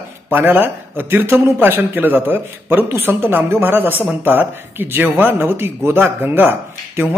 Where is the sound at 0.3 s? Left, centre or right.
Right.